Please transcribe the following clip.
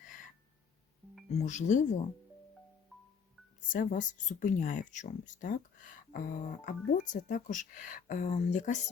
Можливо, це вас зупиняє в чомусь, так? Або це також якась.